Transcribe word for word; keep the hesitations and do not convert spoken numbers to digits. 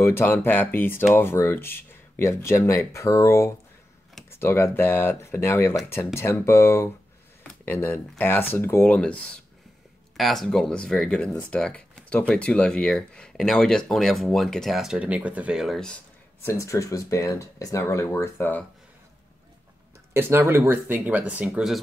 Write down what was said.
Photon Pappy, still have Roach. We have Gem-Knight Pearl, still got that. But now we have like Temtempo, and then Acid Golem is Acid Golem is very good in this deck. Still play two Leviair, and now we just only have one Catastor to make with the Veilers. Since Trish was banned, it's not really worth uh, it's not really worth thinking about the Synchros as